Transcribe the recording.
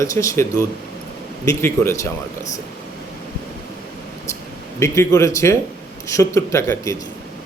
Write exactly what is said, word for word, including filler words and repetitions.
সে দুধ বিক্রি করেছে আমার কাছে, বিক্রি করেছে সত্তর টাকা কেজি।